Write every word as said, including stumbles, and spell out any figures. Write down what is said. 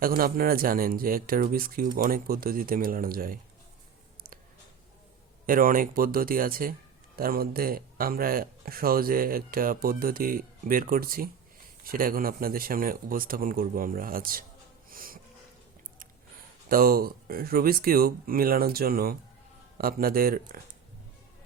এখন আপনারা জানেন যে একটা রুবিক্স কিউব অনেক পদ্ধতিতে মেলানো যায়, এর অনেক পদ্ধতি আছে। তার মধ্যে আমরা সহজে একটা পদ্ধতি বের করছি, সেটা এখন আপনাদের সামনে উপস্থাপন করব আমরা আজ। তো রুবিক্স কিউব মেলানোর জন্য আপনাদের।